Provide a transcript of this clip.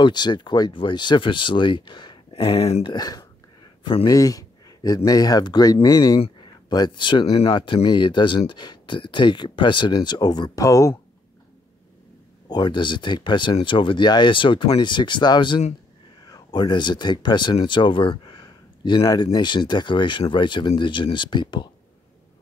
Quotes it quite vociferously, and for me, it may have great meaning, but certainly not to me. It doesn't take precedence over Poe, or does it take precedence over the ISO 26000, or does it take precedence over United Nations Declaration of Rights of Indigenous People?